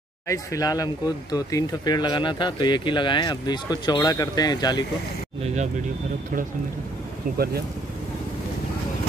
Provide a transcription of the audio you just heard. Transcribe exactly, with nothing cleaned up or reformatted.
Guys फिलहाल हमको दो तीन ठो पेड़ लगाना था तो एक ही लगाए। अब इसको चौड़ा करते हैं जाली को। ले जाओ वीडियो करो थोड़ा सा मेरा ऊपर जाओ।